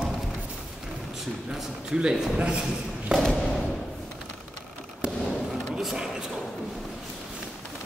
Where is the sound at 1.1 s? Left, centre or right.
Centre.